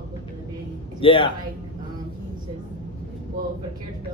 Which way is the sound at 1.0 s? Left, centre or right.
Centre.